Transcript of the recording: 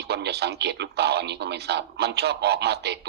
คนจะสังเกตหรือเปล่าอันนี้ก็ไม่ทราบ มันชอบออกมาเตะ